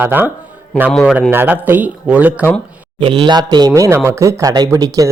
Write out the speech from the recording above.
தான் நம்மளோட நடத்தை, ஒழுக்கம் எல்லாத்தையுமே நமக்கு கடைபிடிக்க.